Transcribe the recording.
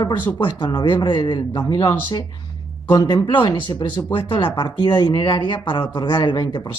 El presupuesto en noviembre del 2011 contempló en ese presupuesto la partida dineraria para otorgar el 20%.